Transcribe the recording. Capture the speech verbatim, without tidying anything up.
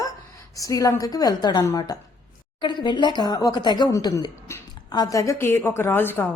శ్రీలంకకి వెళ్తాడనమాట. అక్కడికి వెళ్ళాక ఒక తెగ ఉంటుంది. ఆ తెగకి ఒక రాజు కావాలి.